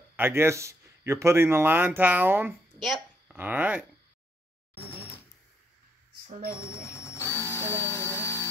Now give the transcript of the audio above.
I guess you're putting the line tie on? Yep. All right. Slowly. Slowly.